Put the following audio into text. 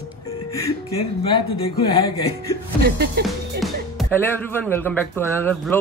खैर मैं तो देखो है गए। Hello everyone, welcome back to another vlog.